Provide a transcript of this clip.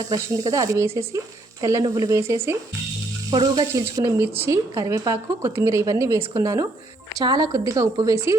Crush ఉంది కదా, అది వేసేసి తెల్ల నువ్వులు వేసేసి పొడవుగా చీల్చుకున్న మిర్చి, కరివేపాకు, కొత్తిమీర ఇవన్నీ వేసుకున్నాను. చాలా కొద్దిగా ఉప్పు వేసి.